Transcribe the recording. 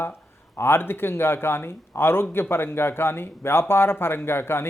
ఆర్థికంగా కానీ, ఆరోగ్యపరంగా కానీ, వ్యాపారపరంగా కానీ.